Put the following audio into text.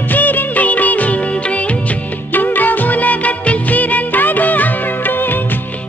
திருந்தினேன் இன்று. இந்த உலகத்தில் சிறந்தது அன்பு.